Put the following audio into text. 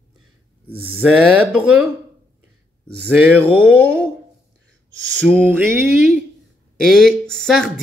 Zèbre, zéro, souris et sardine.